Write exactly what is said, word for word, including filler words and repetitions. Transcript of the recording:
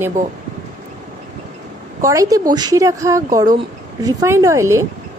নেব। কড়াইতে বসিয়ে রাখা গরম রিফাইন্ড অয়েলে।